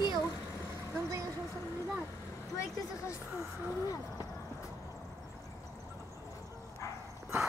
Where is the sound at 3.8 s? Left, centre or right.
Left.